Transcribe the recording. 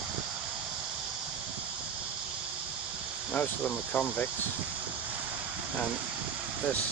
Most of them are convicts, and this